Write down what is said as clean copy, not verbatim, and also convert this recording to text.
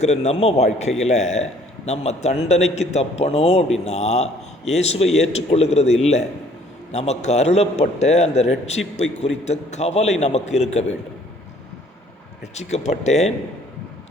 நம்ம வாழ்க்கையில் நம்ம தண்டனைக்கு தப்பணும் அப்படின்னா இயேசுவை ஏற்றுக்கொள்ளுகிறது இல்லை, நமக்கு அருளப்பட்ட அந்த ரட்சிப்பை குறித்த கவலை நமக்கு இருக்க வேண்டும். ரட்சிக்கப்பட்டேன்.